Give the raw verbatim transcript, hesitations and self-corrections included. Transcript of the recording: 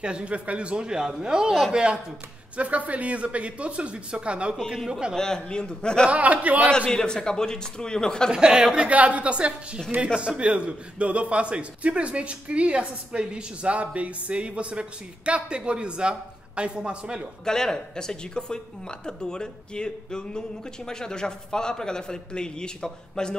Que a gente vai ficar lisonjeado, né? Ô, É. Alberto, você vai ficar feliz. Eu peguei todos os seus vídeos do seu canal e coloquei no meu canal. É, lindo. Ah, que ótimo! Maravilha, você acabou de destruir o meu canal. É, obrigado, tá certinho, é isso mesmo. Não, não faça isso. Simplesmente crie essas playlists A, B e C e você vai conseguir categorizar a informação melhor. Galera, essa dica foi matadora, que eu não, nunca tinha imaginado. Eu já falava pra galera fazer playlist e tal, mas não.